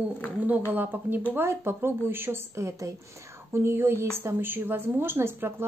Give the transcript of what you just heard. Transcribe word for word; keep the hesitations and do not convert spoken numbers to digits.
Много лапок не бывает, попробую еще с этой. У нее есть там еще и возможность прокладывать.